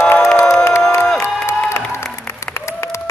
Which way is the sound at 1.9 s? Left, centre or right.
Left.